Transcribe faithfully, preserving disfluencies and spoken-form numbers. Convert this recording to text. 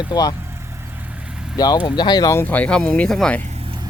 ตัว เดี๋ยวผมจะให้ลองถอยเข้ามุมนี้สักหน่อย